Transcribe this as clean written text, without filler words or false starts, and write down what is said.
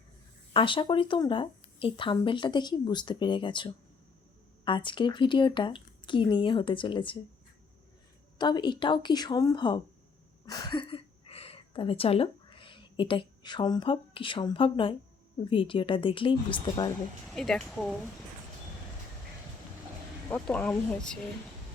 আশা করি তোমরা এই থাম্বনেলটা দেখেই বুঝতে পেরে গেছো আজকের ভিডিওটা কি নিয়ে হতে চলেছে। তবে এটাও কি সম্ভব? তবে চলো, এটা সম্ভব কি সম্ভব নয় ভিডিওটা দেখলেই বুঝতে পারবে। এই দেখো কত আম হয়েছে।